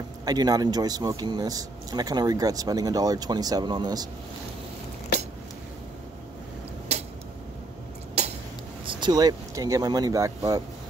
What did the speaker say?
I do not enjoy smoking this, and I kind of regret spending $1.27 on this. It's too late, can't get my money back, but